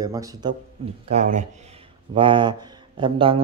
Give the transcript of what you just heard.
McClintock đỉnh cao này. Và em đang.